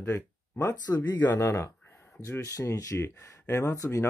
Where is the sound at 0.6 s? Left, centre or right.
Left.